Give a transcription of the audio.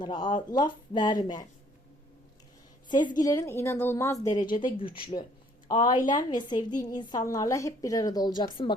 Laf verme. Sezgilerin inanılmaz derecede güçlü. Ailen ve sevdiğin insanlarla hep bir arada olacaksın. Bak.